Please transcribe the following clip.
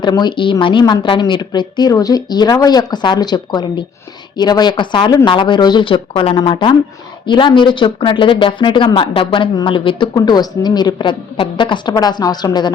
ఈ మనీ మంత్రాన్ని మీరు ప్రతిరోజు 21 సార్లు చెప్పుకోవాలండి. 21 సార్లు 40 రోజులు చెప్పుకోవాలన్నమాట. ఇలా మీరు చెప్పుకున్నట్లయితే డెఫినెట్గా డబ్బు అనేది మిమ్మల్ని వెతుక్కుంటూ వస్తుంది. మీరు పెద్ద కష్టపడాల్సిన అవసరం లేదన్నమాట.